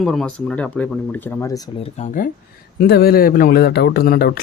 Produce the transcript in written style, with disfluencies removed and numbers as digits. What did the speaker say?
மாதத்துக்கு முன்னாடி அப்ளை பண்ணி முடிக்கிற மாதிரி சொல்லியிருக்காங்க. இந்த வேலை வாய்ப்பில் உங்களுக்கு ஏதாவது டவுட் இருந்ததுன்னா டவுட்.